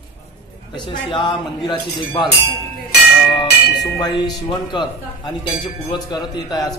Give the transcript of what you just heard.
तसेच या मंदिराची देखभाल कुसुमबाई शिवणकर आणि त्यांचे पूर्वज करत येत आहे. आज.